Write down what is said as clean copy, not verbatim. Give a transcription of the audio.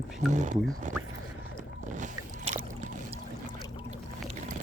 피고요.